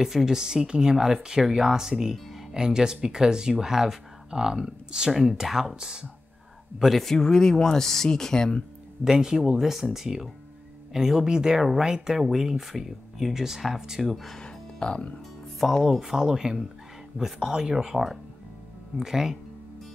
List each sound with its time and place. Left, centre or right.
0.0 s speech: centre
2.1 s music: centre
2.5 s speech: centre
5.1 s speech: centre
5.8 s speech: right
7.0 s speech: centre
9.0 s speech: centre
14.1 s speech: centre
14.4 s music: left
15.8 s speech: centre